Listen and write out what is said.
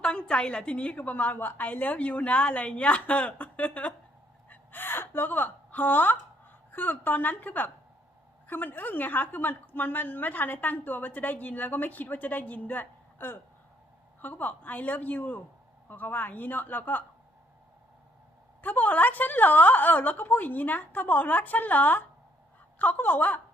ตั้งใจแหละทีนี้คือประมาณว่า I love you นะอะไรเงี้ย แล้วก็แบบฮะคือแบบตอนนั้นคือแบบ คือมันอึ้งไงคะ คือมันไม่ทันได้ตั้งตัวว่าจะได้ยินแล้วก็ไม่คิดว่าจะได้ยินด้วย เออ เขาก็บอก I love you เขาก็ว่าอย่างนี้เนาะแล้วก็เธอบอกรักฉันเหรอ เออ แล้วก็พูดอย่างนี้นะเธอบอกรักฉันเหรอ เขาก็บอกว่า